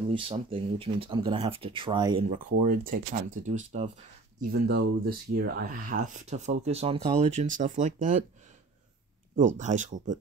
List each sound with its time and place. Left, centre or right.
0.1 s speech: centre
9.3 s speech: right